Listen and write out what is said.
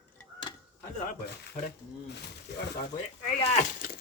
അതിന്റെ താഴെ പോയോ? അവിടെ എവിടെ താഴെ പോയേ?